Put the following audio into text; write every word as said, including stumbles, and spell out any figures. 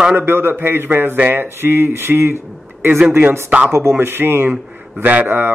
Trying to build up Paige VanZant. She, she isn't the unstoppable machine that uh,